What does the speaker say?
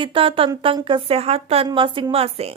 Tentang kesehatan masing-masing.